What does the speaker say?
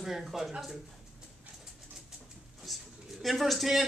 We're in quadrant 2. Inverse tan.